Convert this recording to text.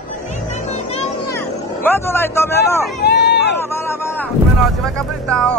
Manda lá então, menor. Vai lá, vai lá, vai lá. O menorzinho vai cabritar, ó.